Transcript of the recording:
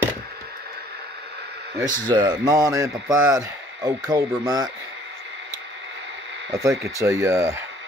This is a non-amplified old Cobra mic. I think it's a